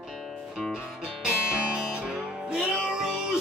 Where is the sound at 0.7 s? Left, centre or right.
Centre.